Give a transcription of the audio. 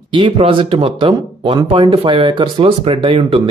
ఈ ప్రాజెక్ట్ మొత్తం 1.5 ఏకర్స్ లో స్ప్రెడ్ అయి ఉంటుంది.